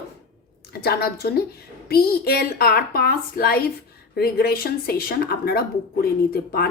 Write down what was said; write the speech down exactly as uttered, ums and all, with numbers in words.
জানার জন্যে P L R, past life regression session আপনারা বুক করে নিতে পারেন।